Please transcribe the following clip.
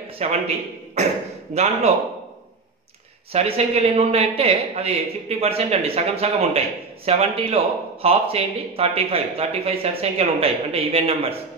70. దాంట్లో సరి సంఖ్యలు ఎన్ని ఉన్నాయంటే అది 50% అండి, సగం సగం ఉంటాయి. 70లో హాఫ్ చేయండి 35, 35 సరి సంఖ్యలు ఉంటాయి, అంటే ఈవెన్ నెంబర్స్.